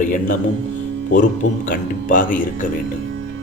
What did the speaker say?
எண்ணமும் பொறுப்பும் கண்டிப்பாக இருக்க வேண்டும்.